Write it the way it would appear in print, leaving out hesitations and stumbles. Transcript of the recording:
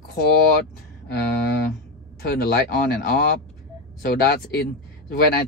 Record, turn the light on and off. So that's in when I